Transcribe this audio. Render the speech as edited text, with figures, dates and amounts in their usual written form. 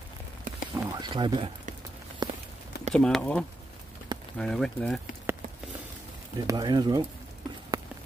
Oh, let's try a bit of tomato. There we there. Dip that in as well.